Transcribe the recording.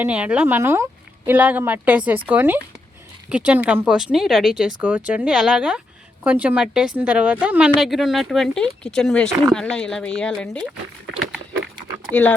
ఎడల మనం ఇలాగ మట్టేసేసుకొని కిచెన్ కంపోస్ట్ని రెడీ చేసుకోవచ్చండి. అలాగా కొంచెం మట్టేసిన తర్వాత మన దగ్గర ఉన్నటువంటి కిచెన్ వేస్ట్ని మళ్ళీ ఇలా వేయాలండి. ఇలా.